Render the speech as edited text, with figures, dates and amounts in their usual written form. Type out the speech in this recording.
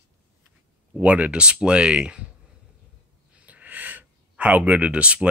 What a display, how good a display.